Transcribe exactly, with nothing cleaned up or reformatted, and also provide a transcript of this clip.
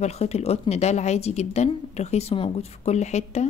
الخيط القطن ده العادي جدا، رخيص وموجود في كل حتة.